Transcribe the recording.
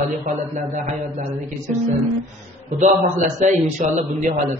Holatlarda hayotlarini kechirsin. Xudo xohlasa inshaalloh bunday holat.